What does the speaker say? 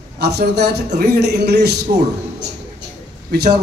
After that, Read English School, which are